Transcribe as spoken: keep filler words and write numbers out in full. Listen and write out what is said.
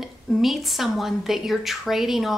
Meet someone that you're trading off.